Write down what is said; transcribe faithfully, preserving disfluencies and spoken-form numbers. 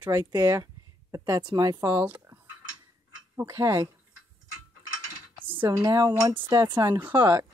Right there, but that's my fault. Okay, so now once that's unhooked,